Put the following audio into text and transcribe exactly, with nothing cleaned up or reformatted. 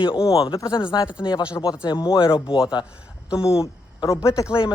Он. Ви про це не знаєте, це не є ваша робота, це є моя робота. Тому робити claim и.